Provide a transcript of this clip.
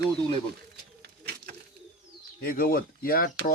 गवत उगलंय बघ, हे गवत या.